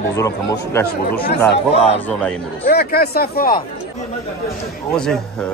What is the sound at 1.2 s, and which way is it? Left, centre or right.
Speech, left.